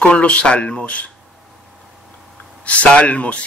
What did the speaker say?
Con los salmos. Salmo.